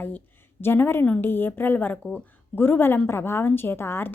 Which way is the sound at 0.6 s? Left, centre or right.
Left.